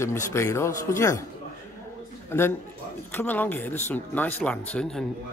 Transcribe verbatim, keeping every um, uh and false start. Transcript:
In my Speedos, would you? And then come along here, there's some nice lantern and.